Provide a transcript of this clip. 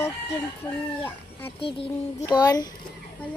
Kin po ni Ate Lindy. Pon.